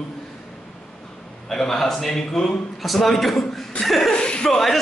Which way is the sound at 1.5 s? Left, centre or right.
Centre.